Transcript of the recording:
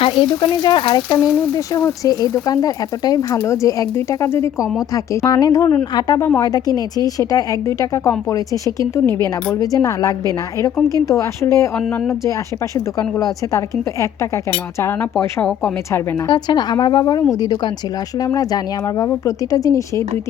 আর এই দোকানে যাওয়ার আরেকটা মেইন উদ্দেশ্য হচ্ছে, এই দোকানদার এতটাই ভালো যে 1-2 টাকা যদি কমও থাকে, মানে ধরুন আটা বা ময়দা কিনেছি, সেটা 1-2 টাকা কম পড়েছে, সে কিন্তু নিবে না, বলবে যে না লাগবে না। এরকম কিন্তু আসলে অন্যান্য যে আশেপাশের দোকানগুলো আছে তারা কিন্তু 1 টাকা কেন, চারানা পয়সাও কমে ছাড়বে না। তাছাড়া আমার বাবারও মুদি দোকান ছিল, আসলে আমরা জানি আমার বাবা প্রতিটা জিনিসে 2-3